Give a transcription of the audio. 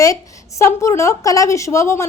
संपूर्ण कलाविश्व व.